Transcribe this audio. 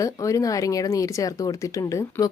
ഒരു നാരങ്ങയുടെ നീര് ചേർത്ത് കൊടുത്തിട്ടുണ്ട്.